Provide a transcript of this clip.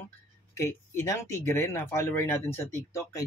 Kay Inang Tigre na follower natin sa TikTok, kay